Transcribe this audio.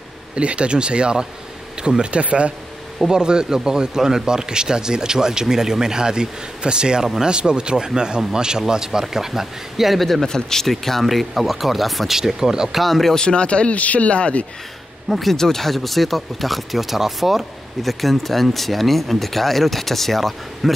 اللي يحتاجون سيارة تكون مرتفعة، وبرضه لو بغوا يطلعون البر كشتات زي الأجواء الجميلة اليومين هذه، فالسيارة مناسبة وبتروح معهم ما شاء الله تبارك الرحمن. يعني بدل مثلا تشتري كامري أو أكورد، عفوا تشتري أكورد أو كامري أو سوناتا، الشلة هذه، ممكن تزود حاجة بسيطة وتاخذ تويوتا راف 4 إذا كنت أنت يعني عندك عائلة وتحتاج سيارة.